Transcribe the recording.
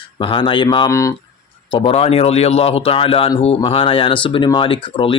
മഹാനായ ഇമാം ത്വബറാനി റളിയല്ലാഹു തആല അൻഹു മഹാനായ അനസ് ബിൻ മാലിക്.